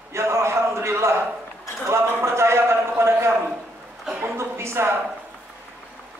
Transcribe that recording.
Yang alhamdulillah telah mempercayakan kepada kami untuk bisa.